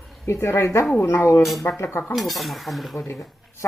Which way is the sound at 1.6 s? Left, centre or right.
Left.